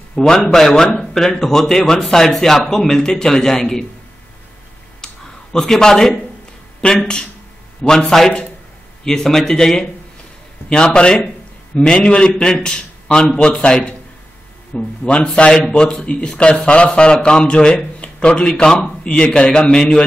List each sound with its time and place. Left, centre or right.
0.1 s a man's voice: centre
5.0 s a sound: centre
6.8 s a man's voice: left